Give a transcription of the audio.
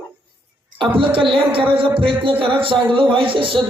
आपलं कल्याण करायचा प्रयत्न करा, चांगलं व्हायचं.